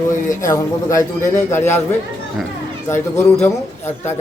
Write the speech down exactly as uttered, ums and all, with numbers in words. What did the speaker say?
ওই এখন পর্যন্ত গাড়িতে উঠে নেই, গাড়ি আসবে, গাড়িতে গরু উঠাবো আর টাকা।